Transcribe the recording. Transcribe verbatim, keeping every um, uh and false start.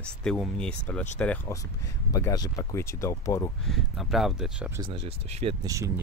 Z tyłu miejsca dla czterech osób, bagaży pakujecie do oporu. Naprawdę trzeba przyznać, że jest to świetny silnik.